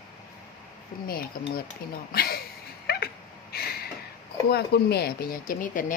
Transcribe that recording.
คุณแม่ก็เมิดพี่น้อง ครัวคุณแม่เป็นหยังจะมีแต่แน